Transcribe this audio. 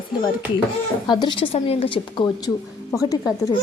వారికి అదృష్ట సమయంగా చెప్పుకోవచ్చు. ఒకటి కాదు, రెండు.